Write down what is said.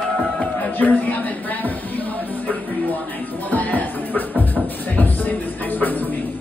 Now, Jersey, I've been rapping for you, I've been singing for you all night. So all I ask is that you sing this next one to me.